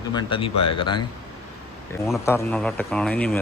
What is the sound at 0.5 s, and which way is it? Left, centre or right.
Speech, left.